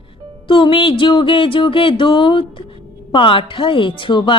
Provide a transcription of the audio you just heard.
তুমি যুগে যুগে দূত পাঠায়েছ।